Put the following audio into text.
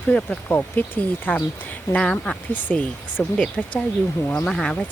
เพื่อประกอบพิธีทำน้ำอภิเษกสมเด็จพระเจ้าอยู่หัวมหาว